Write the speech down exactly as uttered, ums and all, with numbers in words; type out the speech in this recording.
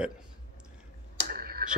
So